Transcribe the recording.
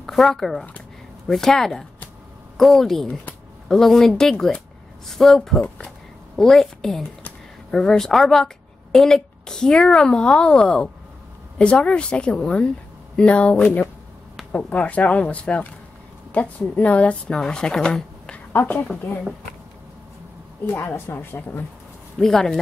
Krokorok, Rattata, Goldeen, Alolan Diglett, Slowpoke, Litten, Reverse Arbok, and a Kyurem Holo. Is that our second one? No, wait, no. Oh gosh, that almost fell. No, that's not our second one. I'll check again. Yeah, that's not our second one. We got a